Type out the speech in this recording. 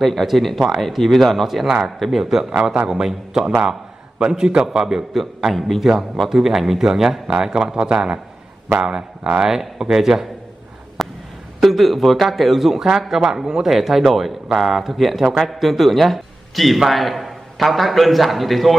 Định ở trên điện thoại ấy, thì bây giờ nó sẽ là cái biểu tượng avatar của mình, chọn vào vẫn truy cập vào biểu tượng ảnh bình thường, vào thư viện ảnh bình thường nhé. Đấy, các bạn thoát ra này, vào này, đấy, ok chưa? Tương tự với các cái ứng dụng khác, các bạn cũng có thể thay đổi và thực hiện theo cách tương tự nhé. Chỉ vài thao tác đơn giản như thế thôi.